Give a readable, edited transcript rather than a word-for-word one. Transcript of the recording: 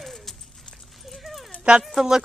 That's the look.